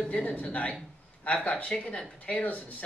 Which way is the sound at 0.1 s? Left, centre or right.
Left.